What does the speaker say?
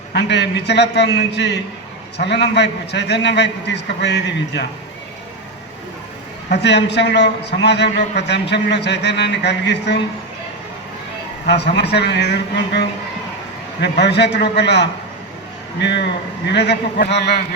అంటే నిశ్చలత్వం నుంచి చలనం వైపు, చైతన్యం వైపు తీసుకుపోయేది విద్య. ప్రతి అంశంలో, సమాజంలో ప్రతి అంశంలో చైతన్యాన్ని కలిగిస్తూ, ఆ సమస్యలను ఎదుర్కొంటూ, రేపు భవిష్యత్తు లోపల మీరు నిలదొక్కుకోవాలని.